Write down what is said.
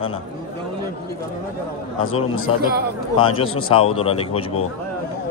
Ана 1950 сум савдо дора, лекин ҳоҷибо.